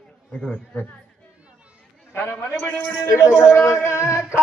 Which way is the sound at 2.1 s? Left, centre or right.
Left.